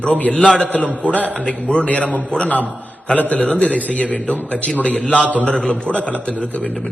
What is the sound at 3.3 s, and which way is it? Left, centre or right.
A man's voice, left.